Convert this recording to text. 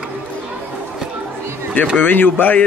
Yeah, but when you buy